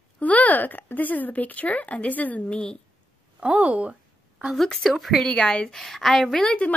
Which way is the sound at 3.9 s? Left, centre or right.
Right.